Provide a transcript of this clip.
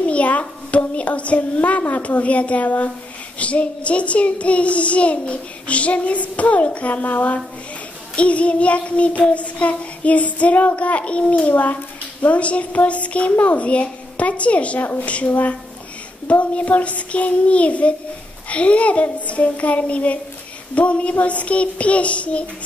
Ja, bo mi o tym mama powiadała, że dziecię tej ziemi, żem jest Polka mała. I wiem, jak mi Polska jest droga i miła, bom się w polskiej mowie pacierza uczyła. Bo mnie polskie niwy chlebem swym karmiły, bo mnie polskiej pieśni.